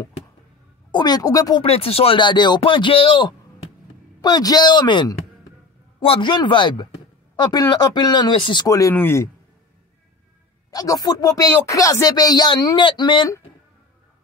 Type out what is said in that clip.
Oubyen ou gen pou w plen ti sòlda dèyè w. Pandje yo. Pandje yo menn. W ap jwenn vibe. Anpil anpil nan nou e 6 kole nou ye. Nèg yo fout bon peyi yo kraze peyi a nèt menn.